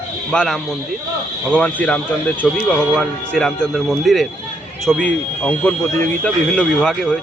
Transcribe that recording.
বা রাম মন্দির, ভগবান শ্রী রামচন্দ্রের ছবি বা ভগবান শ্রী রামচন্দ্রের মন্দিরের ছবি অঙ্কন প্রতিযোগিতা বিভিন্ন বিভাগে হয়েছে।